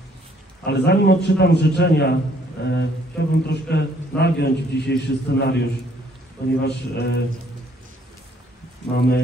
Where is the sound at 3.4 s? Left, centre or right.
Left.